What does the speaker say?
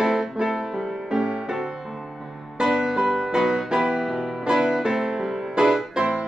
(no speech)